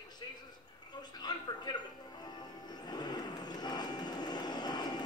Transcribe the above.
Season's most unforgettable.